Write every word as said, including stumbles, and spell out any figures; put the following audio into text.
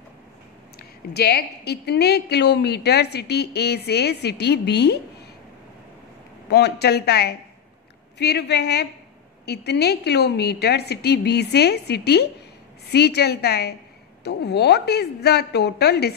Jack इतने kilometre city ए से city B चलता है, फिर वह इतने kilometre city B से सिटी सी चलता है। तो what is the total.